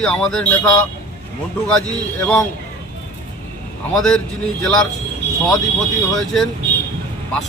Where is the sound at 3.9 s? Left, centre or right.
Centre.